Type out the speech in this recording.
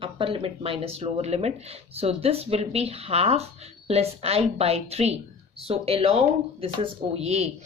Upper limit minus lower limit. So this will be half plus I by 3. So along this is OA.